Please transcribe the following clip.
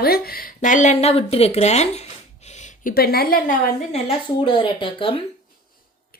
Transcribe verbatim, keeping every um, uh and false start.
நல்லெண்ணெய் விட்டுருக்கிறேன். இப்போ நல்லெண்ணெய் வந்து நல்லா சூடு ஏறட்டக்கும்.